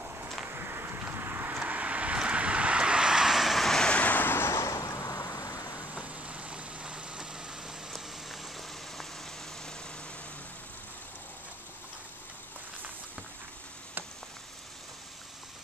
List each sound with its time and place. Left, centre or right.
0.5 s vehicle: right
1.6 s vehicle: right; by 3.9 s centre
3.9 s vehicle: left
5.9 s vehicle: right
7.9 s boiling: centre